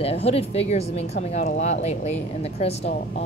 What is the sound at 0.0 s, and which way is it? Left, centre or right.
Speech, left.